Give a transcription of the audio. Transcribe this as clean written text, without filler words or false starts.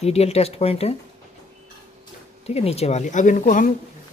EDL test point है, ठीक है, नीचे वाली। अब इनको हम